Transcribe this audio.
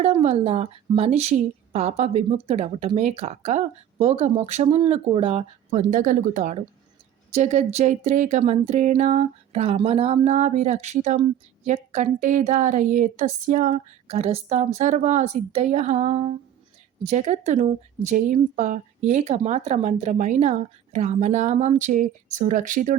వలన మనిషి పాప విముక్తుడవటమే కాక భోగమోక్షములను కూడా పొందగలుగుతాడు. జగజ్జైత్రేక మంత్రేణ రామనామ్నాభిరక్షితం యక్కంఠే ధారయేత్తస్య కరస్తాం సర్వా సిద్ధయః. జగత్తును జయింప ఏకమాత్ర మంత్రమైన రామనామంచే సురక్షితుడు.